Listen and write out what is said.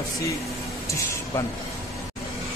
Tish Band.